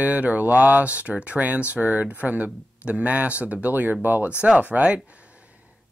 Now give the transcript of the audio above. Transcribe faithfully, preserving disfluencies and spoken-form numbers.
Or lost or transferred from the, the mass of the billiard ball itself, right?